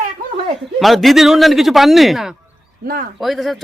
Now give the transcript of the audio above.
মানে দিদির উন্নয়ন কিছু পাননি? না। না। ওই তো সব।